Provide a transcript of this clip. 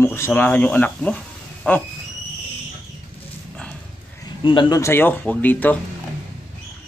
Mo samahan yung anak mo. Oh. Nandun sa'yo, huwag dito.